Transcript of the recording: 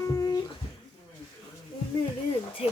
오늘은 제가